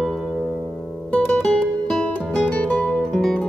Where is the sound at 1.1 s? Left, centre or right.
Centre.